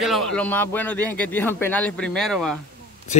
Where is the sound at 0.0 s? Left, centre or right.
Centre.